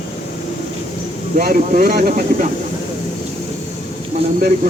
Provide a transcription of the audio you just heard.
వారి పోరాట పటిమ మనందరికీ.